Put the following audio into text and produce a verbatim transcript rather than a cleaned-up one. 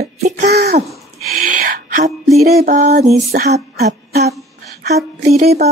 Pick up! Hop little bunnies, hop, hop, hop. Hop little.